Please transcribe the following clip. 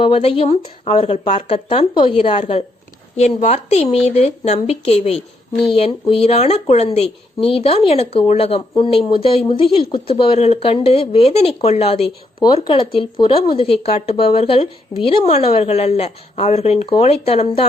போவதையும் அவர்கள் பார்க்கத்தான் போகிறார்கள். என் வார்த்தை மீது நம்பிக்கை வை. நீ என் உயிரான குழந்தை. நீதான் எனக்கு உலகம். உன்னை முதுகில் குத்துபவர்கள் கண்டு வேதனை கொள்ளாதே. போர்க்களத்தில் புற முதுகை காட்டுபவர்கள் வீரமானவர்கள் அல்ல. அவர்களின் கோழைத்தனம்தான்.